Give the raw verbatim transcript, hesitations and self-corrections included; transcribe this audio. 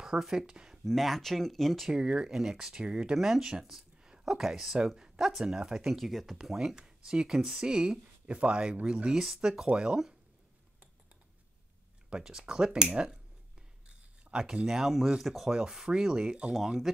perfect matching interior and exterior dimensions. Okay, so that's enough. I think you get the point. So you can see if I release the coil by just clipping it, I can now move the coil freely along the